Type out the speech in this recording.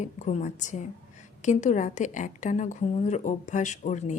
ঘুমাচ্ছে, কিন্তু রাতে একটানা ঘুমানোর অভ্যাস ওর নেই।